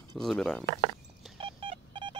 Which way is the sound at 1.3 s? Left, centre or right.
Right.